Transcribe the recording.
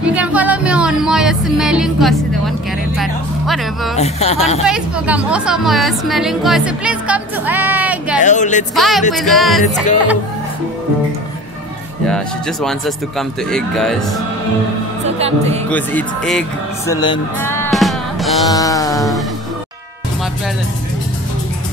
You can follow me on Moyo Smelling Nkosi. They won't get it, but whatever. On Facebook, I'm also Moyo Smelling Nkosi. Please come to Egg and Oh, let's go, let's go, let's go. Yeah, she just wants us to come to Egg, guys. So come to Egg. Because it's excellent. My palate.